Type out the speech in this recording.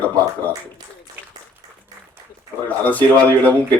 பார்க்கிறார்கள். அவர்கள் அரசியல்வாதியிடமும்.